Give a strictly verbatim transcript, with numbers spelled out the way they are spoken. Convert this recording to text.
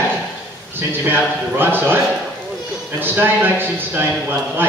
Sends him out to the right side, and stay makes him stay in one place.